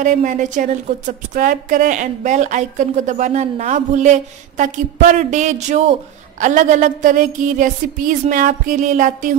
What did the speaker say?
मेरे चैनल को सब्सक्राइब करें and bell icon को दबाना ना भूलें, ताकि पर डे जो अलग अलग तरह की रेसिपीज़ मैं आपके लिए लाती हूँ।